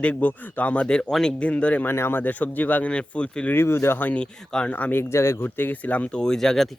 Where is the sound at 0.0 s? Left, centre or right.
Left.